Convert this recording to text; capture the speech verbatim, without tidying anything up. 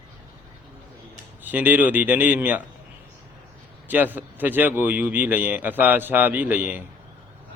ရှင်သေးတို့သည်တနေ့မျှကြက်စကြက်ကိုယူပြီးလျင်အစာရှာပြီးလျင်။